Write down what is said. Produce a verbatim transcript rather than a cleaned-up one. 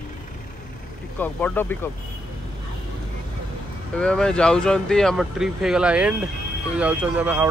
Peacock, ବଡ଼ peacock. ଏବେ ଆମେ ଯାଉଛନ୍ତି, ଆମ ଟ୍ରିପ୍ ହେଇଗଲା ଏଣ୍ଡ। ଏବେ ଯାଉଛନ୍ତି ଆମେ ହାୱଡ଼ା।